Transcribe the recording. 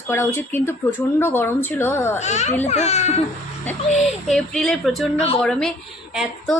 করা উচিত, কিন্তু প্রচণ্ড গরম ছিল এপ্রিলে, তো এপ্রিলে প্রচণ্ড গরমে এত।